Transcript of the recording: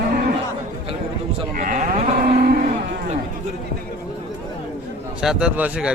খালি গরু তো উঁচা লম্বা। 7 দাঁত বয়সে।